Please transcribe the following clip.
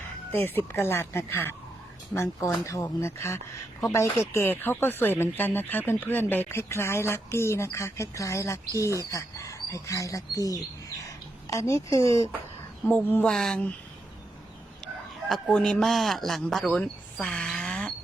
แต่10กะลัดนะคะ มังกรทองนะคะพอใบแก่ๆเขาก็สวยเหมือนกันนะคะ เพื่อนๆใบคล้ายๆลักกี้นะคะ คล้ายๆลักกี้ค่ะ คล้ายๆลักกี้ อันนี้คือ มุมวางอโกนิมาหลังบ้านฟ้า